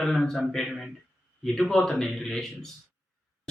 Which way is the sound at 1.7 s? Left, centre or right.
Centre.